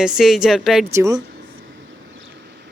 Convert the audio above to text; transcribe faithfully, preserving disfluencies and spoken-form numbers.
સે જરાક ટાઈટ જેવું.